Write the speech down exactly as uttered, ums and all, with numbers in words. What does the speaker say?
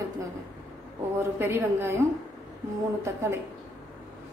ஒரு பெரிய வெங்காயம், மூணு தக்காளி.